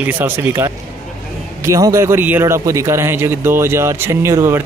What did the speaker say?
के हिसाब से बिका। गेहूं का एक और ये लोड आपको दिखा रहे हैं जो कि 2096 रुपये।